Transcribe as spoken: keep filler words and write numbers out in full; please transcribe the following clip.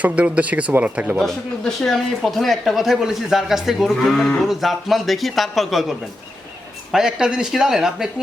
দর্শকদের উদ্দেশ্যে কিছু বলার থাকলে বলেন। দর্শকের উদ্দেশ্যে আমি প্রথমে একটা কথাই বলেছি, যার কাছ থেকে গরু কিনবেন গরু জাতমান দেখি তারপর ক্রয় করবেন। ভাই একটা জিনিস কি জানেন, আপনি?